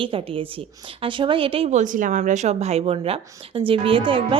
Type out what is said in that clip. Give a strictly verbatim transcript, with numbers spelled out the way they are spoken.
কাটিয়েছি। আর সবাই এটাই বলছিলাম আমরা সব ভাই বোনরা যে বিয়েতে একবার।